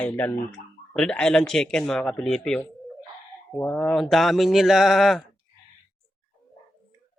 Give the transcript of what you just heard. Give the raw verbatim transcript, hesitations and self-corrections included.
Island, Red Island Chicken, mga kapilipi, oh. Wow, ang dami nila.